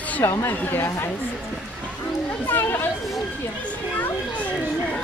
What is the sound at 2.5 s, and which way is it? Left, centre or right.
Children playing, left.